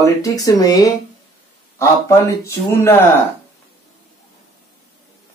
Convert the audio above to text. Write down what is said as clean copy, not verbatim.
Politics में अपन चूना।